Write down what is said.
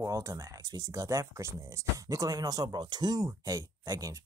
Ultimax. Basically got that for Christmas. Nickelodeon All-Star Brawl 2. Hey, that game's